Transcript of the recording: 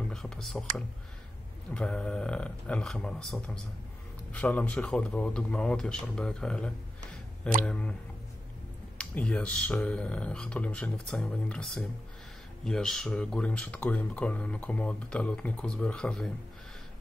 לחפש אוכל, ואין לכם מה לעשות עם זה. אפשר להמשיך עוד ועוד דוגמאות, יש הרבה כאלה. יש חתולים שנפצעים ונדרסים, יש גורים שתקועים בכל מיני מקומות, בתעלות ניקוז ברכבים.